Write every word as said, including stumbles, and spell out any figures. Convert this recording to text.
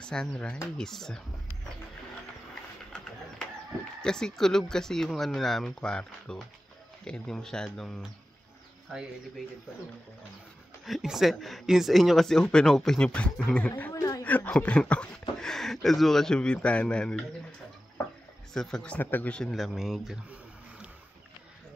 Sunrise. Kasi kulob kasi yung ano namin kwarto. Kaya hindi masyadong High elevated pa naman kung ano. Yung sa, yung sa inyo kasi open-open yung Ay, wala yun. Open open. Tapos bukas yung bintana nila. So, tagos na tagos yung lamig.